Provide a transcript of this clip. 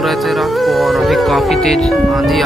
रहे थे रात को और अभी काफ़ी तेज आंधी।